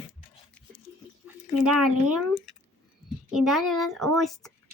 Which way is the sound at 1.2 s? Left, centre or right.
Centre.